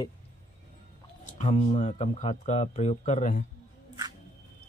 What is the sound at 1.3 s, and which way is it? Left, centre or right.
Speech, left.